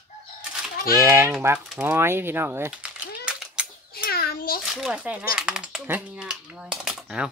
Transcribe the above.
แกงบักหอยพี่น้องเอ้ย หอมเด้ ชั่วใส่น้ำนี่ก็บ่มีน้ำเลย เอา